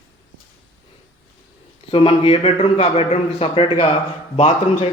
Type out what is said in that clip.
So మనకి ఏ బెడ్రూమ్కి ఆ బెడ్రూమ్కి సపరేట్గా బాత్రూమ్స్.